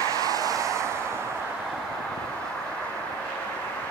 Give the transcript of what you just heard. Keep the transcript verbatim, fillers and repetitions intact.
(no speech)